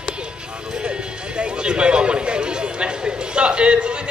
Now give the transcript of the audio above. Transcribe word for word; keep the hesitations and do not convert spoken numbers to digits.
心配はあんまりないですね。さあ、えー、続いて。